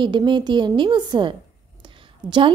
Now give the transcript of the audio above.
ඉඩමේ තියෙන නිවස. ජල.